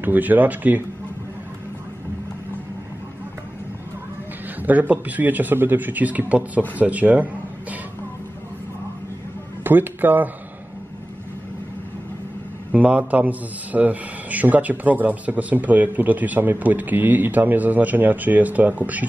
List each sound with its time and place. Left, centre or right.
0.0 s a man's voice: right
4.6 s a man's voice: right
9.6 s speech: right
12.7 s a man's voice: right